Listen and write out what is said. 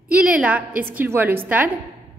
Il est là. Est-ce qu'il voit le stade?